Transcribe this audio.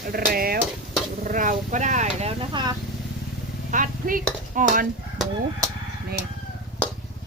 แล้วเราก็ได้แล้วนะคะ ผัดพริกอ่อนหมู นี่